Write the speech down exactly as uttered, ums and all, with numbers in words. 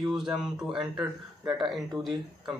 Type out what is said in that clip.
Use them to enter data into the computer.